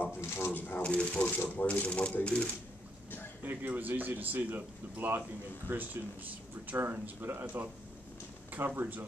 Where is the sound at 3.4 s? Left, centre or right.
Right.